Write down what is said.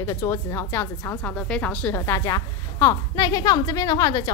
一个桌子哈，这样子长长的，非常适合大家。好，那你可以看我们这边的话的角。